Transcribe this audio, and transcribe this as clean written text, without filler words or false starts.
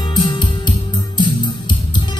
(no speech)